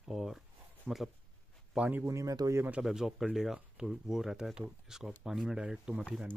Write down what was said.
और मतलब पानी पुनी में तो ये मतलब एब्जॉर्ब कर लेगा तो वो रहता है, तो इसको आप पानी में डायरेक्ट तो मत ही पहनना।